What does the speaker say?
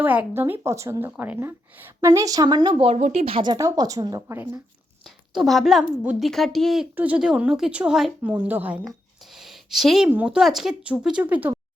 ও একদমই পছন্দ করে না, মানে সামান্য বরবটি ভাজাটাও পছন্দ করে না। তো ভাবলাম বুদ্ধি খাটিয়ে একটু যদি অন্য কিছু হয় মন্দ হয় না। সেই মতো আজকে চুপি চুপি।